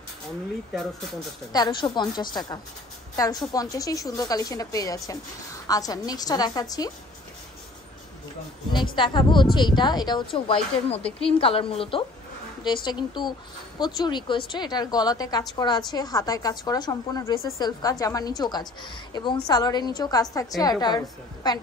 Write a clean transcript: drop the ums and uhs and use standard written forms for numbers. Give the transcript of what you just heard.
Only 1350 টাকা। 1350 টাকা। 1350-এই সুন্দর কালেকশনটা পেয়ে যাচ্ছেন। আচ্ছা, নেক্সটটা দেখাচ্ছি। নেক্সট দেখাবো হচ্ছে এইটা। এটা হচ্ছে হোয়াইটের মধ্যে ক্রিম কালার মূলত। ড্রেসটা কিন্তু প্রচুর রিকোয়েস্টেড। এটার গলাতে কাজ করা আছে, হাতায় কাজ করা, সম্পূর্ণ ড্রেসের সেলফ কাজ, জামার নিচেও কাজ এবং সালোয়ারের নিচেও কাজ থাকছে। আর এটার প্যান্টেও কাজ আছে। প্যান্ট।